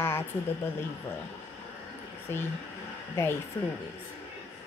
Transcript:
To the believer. See, they fluids.